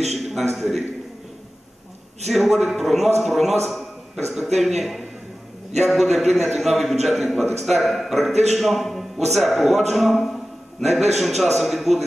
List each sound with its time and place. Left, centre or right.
0.1 s a man's voice: centre
2.2 s a man's voice: centre